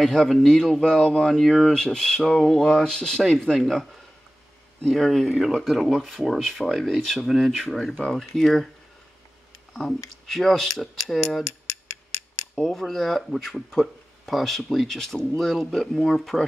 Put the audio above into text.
Might have a needle valve on yours. If so, it's the same thing. The area you're going to look for is 5/8 of an inch right about here. Just a tad over that, which would put possibly just a little bit more pressure.